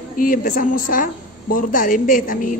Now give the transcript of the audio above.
Y empezamos a bordar en V también.